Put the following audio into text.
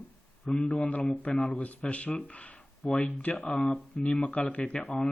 234 special వైద్య నియామకాలకైతే.